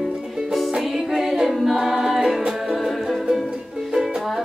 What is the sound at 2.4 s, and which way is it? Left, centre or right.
Music, centre.